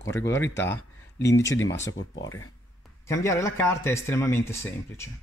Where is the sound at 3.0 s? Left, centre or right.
Centre.